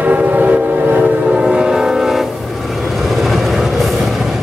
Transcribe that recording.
(no speech)